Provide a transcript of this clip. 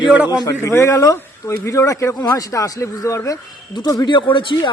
ভিডিওটা কমপ্লিট হয়ে গেল। তো ওই ভিডিওটা কীরকম হয় সেটা আসলে বুঝতে পারবে। দুটো ভিডিও করেছি।